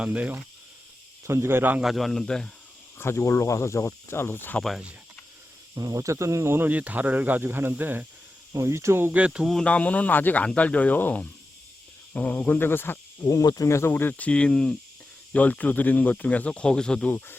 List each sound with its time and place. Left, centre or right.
0.0 s speech: right
1.2 s speech: right
1.8 s a man's voice: centre
3.0 s speech: left
5.7 s speech: right
6.7 s speech: right
8.6 s speech: right
9.1 s speech: right
9.6 s speech: left
13.2 s speech: left
13.7 s speech: left
13.9 s speech: left; by 14.8 s centre
15.3 s speech: left